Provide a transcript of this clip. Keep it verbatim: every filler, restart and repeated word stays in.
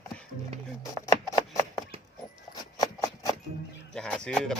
จะหาซื้อกับ